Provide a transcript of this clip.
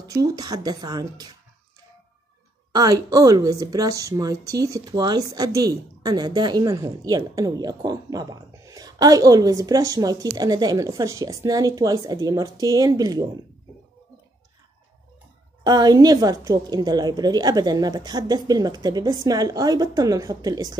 You، تحدث عنك. I always brush my teeth twice a day. أنا دائما هون، يلا أنا وياكم مع بعض. I always brush my teeth، أنا دائما أفرشي أسناني، twice a day، مرتين باليوم. I never talk in the library، أبدا ما بتحدث بالمكتبة. بس مع ال I بطلنا نحط ال s.